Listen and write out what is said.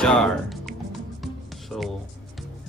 Jar. So,